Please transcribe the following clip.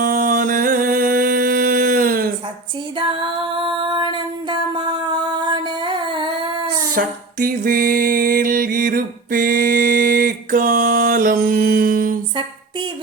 சச்சிதானந்தமான சக்திவேல் இருப்பே காலம். சக்தி.